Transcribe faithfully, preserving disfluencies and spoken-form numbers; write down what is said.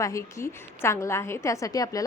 आहे की चांगला आहे, त्यासाठी आपल्याला.